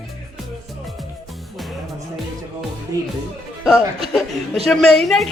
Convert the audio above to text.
പക്ഷെ മെയിനായിട്ട്.